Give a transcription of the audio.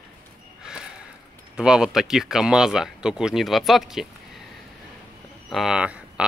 Два вот таких КамАЗа, только уж не двадцатки, а